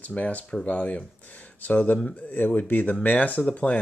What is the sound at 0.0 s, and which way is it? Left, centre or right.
Speech, left.